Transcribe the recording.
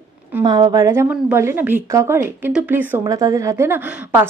মা বাবারা যেমন বলে না ভিক্ষা করে, কিন্তু প্লিজ তোমরা তাদের হাতে না 5।